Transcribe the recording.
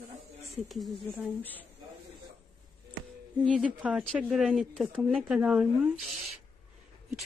800 liraymış. 7 parça granit takım ne kadarmış?